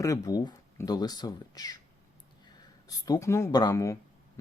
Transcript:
Прибув до Лисович. Стукнув в браму.